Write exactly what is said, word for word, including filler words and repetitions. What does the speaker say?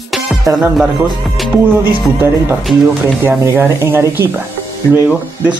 Hernán Barcos pudo disputar el partido frente a Melgar en Arequipa, luego de su